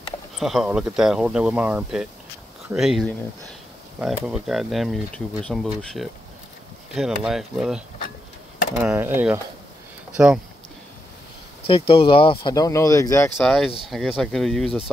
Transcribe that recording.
Oh, look at that, holding it with my armpit. Craziness. Life of a goddamn YouTuber, some bullshit. Get a life, brother. Alright, there you go. So, take those off. I don't know the exact size. I guess I could have used a